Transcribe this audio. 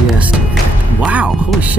Yes. Wow, holy shit.